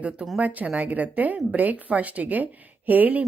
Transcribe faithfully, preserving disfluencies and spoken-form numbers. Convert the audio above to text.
ಇದು ತುಂಬ ಚೆನ್ನಾಗಿರುತ್ತೆ. ಬ್ರೇಕ್ಫಾಸ್ಟಿಗೆ ಹೇಳಿ.